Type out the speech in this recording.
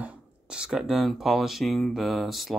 Just got done polishing the slot.